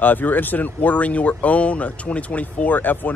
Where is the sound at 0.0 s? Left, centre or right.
Left.